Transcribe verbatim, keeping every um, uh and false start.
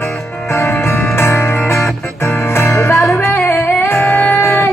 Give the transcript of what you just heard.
Valerie.